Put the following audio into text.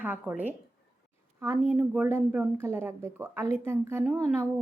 ಹಾಕ್ಕೊಳ್ಳಿ. Onion golden brown colour ಆಗಬೇಕು, ಅಲ್ಲಿ ತನಕನೂ ನಾವು.